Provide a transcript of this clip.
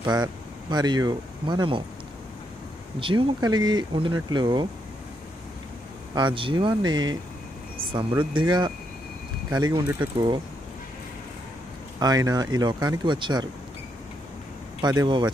మరియు మనము జీవము కలిగి ఉండినట్లు ఆ జీవాన్ని సమృద్ధిగా కలిగి ఉండుటకు ఆయన ఈ లోకానికి వచ్చారు. 10వ.